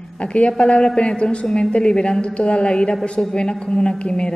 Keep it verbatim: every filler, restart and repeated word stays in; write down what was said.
Aquella palabra penetró en su mente liberando toda la ira por sus venas como una quimera.